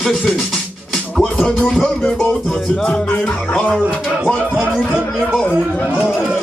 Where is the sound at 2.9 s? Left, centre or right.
Left.